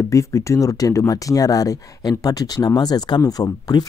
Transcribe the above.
Beef between Rutendo Matinyarare and Patrick Chinamasa is coming from. Briefly,